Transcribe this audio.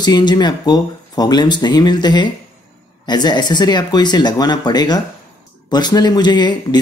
CNG में आपको fog lamps नहीं मिलते हैं, as a accessory आपको इसे लगवाना पड़ेगा। पर्सनली मुझे ये।